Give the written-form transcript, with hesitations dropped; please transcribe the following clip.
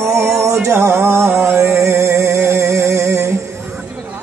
जाए।